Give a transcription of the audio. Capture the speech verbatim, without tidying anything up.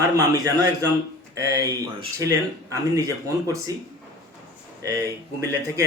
আমার মামি যেন একজন এই ছিলেন, আমি নিজে ফোন করছি এই কুমিল্লা থেকে।